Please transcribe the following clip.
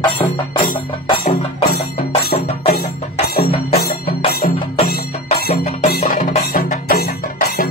(no speech)